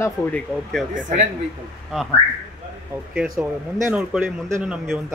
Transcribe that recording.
Fluidic, okay. Sedan vehicle. ಹಾಂ ಹಾಂ okay. So ಮುಂದೆ ನೋಡ್ಕೊಳ್ಳಿ, ಮುಂದೆನೂ ನಮಗೆ ಒಂಥರ.